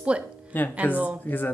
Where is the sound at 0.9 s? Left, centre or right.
Right.